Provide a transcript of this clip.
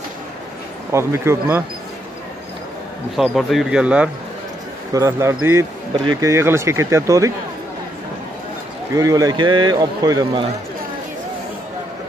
Ozmi ko'pmi musofirda yurganlar ko'rasizlar deb bir joyga yig'ilishga ketayotgandik. Yo'l yo'lakay olib qo'ydim mana.